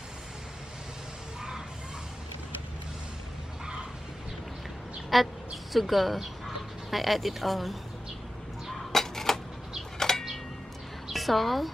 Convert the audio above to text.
Add sugar. I add it all. Salt.